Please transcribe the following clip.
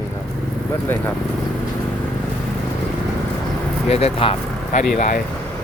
นี่ครับเบิดเลยครับ เหลือแต่ถาบขายดีหลาย